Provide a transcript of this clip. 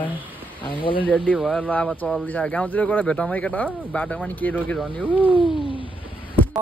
हाम्रो पनि रेडी भयो। ल अब चल्दैछ, गाउँतिर गएर भेटौँ है केटा हो, बाटोमा नि के रोकिरहने।